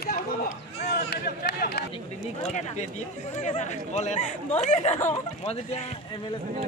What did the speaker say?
মই যেতিয়া MLA।